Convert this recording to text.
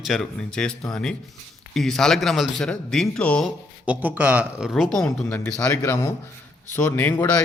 ఇచ్చారు నేను చేస్తున్నా అని. ఈ సాలగ్రామాలు చూసారా, దీంట్లో ఒక్కొక్క రూపం ఉంటుందండి సాలిగ్రామం. సో నేను కూడా.